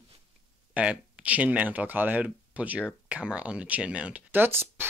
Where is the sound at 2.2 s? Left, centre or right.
Right.